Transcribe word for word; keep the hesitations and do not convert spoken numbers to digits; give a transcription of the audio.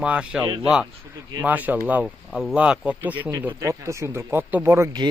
মাশাআল্লাহ মাশাআল্লাহ, আল্লাহ কত সুন্দর, কত সুন্দর, কত বড় ঘের।